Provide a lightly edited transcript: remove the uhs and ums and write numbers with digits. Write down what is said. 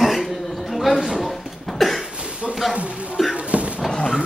もう買いました。